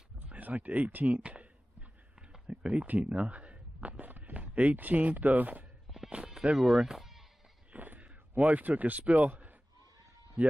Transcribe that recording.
It's like the 18th. I think 18th now. 18th of February. Wife took a spill.